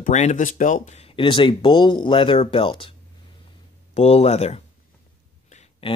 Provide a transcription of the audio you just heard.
Brand of this belt, it is a bull leather belt. Bull leather.